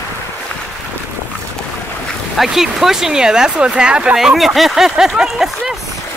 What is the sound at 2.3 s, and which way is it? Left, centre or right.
Speech, centre.